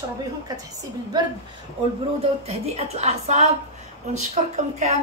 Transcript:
تشربيهم كتحسي بالبرد والبروده وتهدئه الأعصاب. ونشكركم كامل.